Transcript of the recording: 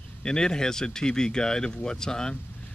And it has a TV guide of what's on.